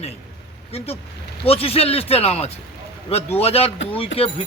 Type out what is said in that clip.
নেই, কিন্তু 25-এর লিস্টে নাম আছে। এবার 2002-কে।